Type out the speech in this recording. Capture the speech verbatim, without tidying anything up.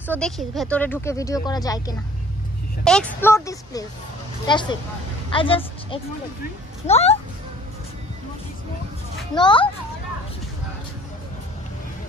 So দেখি ভেতরে ঢুকে ভিডিও করা যায় কিনা। Explore this place, that's it. I just explore. No no.